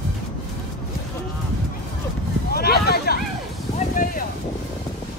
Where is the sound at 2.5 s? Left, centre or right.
Left.